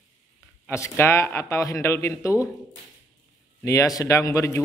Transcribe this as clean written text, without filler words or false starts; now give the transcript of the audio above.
Aska atau handle pintu. Dia sedang berjuang.